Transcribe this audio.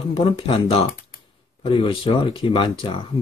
한 번은 피한다. 바로 이것이죠. 이렇게 만자. 한